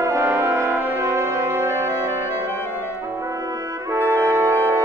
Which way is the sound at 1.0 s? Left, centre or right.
Right.